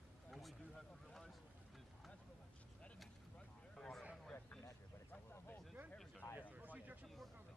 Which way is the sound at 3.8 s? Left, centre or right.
Centre.